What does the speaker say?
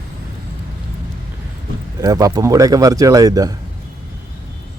പപ്പം കൂടെയൊക്കെ പറിച്ചു കളയില്ല.